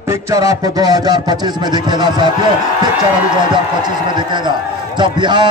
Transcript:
Picture आपको 2025 में दिखेगा साथियों, पिक्चर अभी 2025 में दिखेगा जब बिहार।